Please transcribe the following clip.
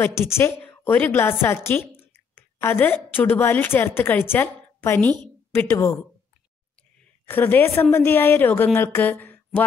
വറ്റിച്ച് ഒരു ഗ്ലാസ്സാക്കി അത് ചുടുപാലിൽ ചേർത്ത് കഴിച്ചാൽ പനി വിട്ടുപോകും. ഹൃദയ സംബന്ധിയായ രോഗങ്ങൾക്ക്.